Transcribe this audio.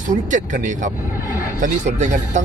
07 คันนี้ครับ ท่านนี้สนใจงานติดตั้ง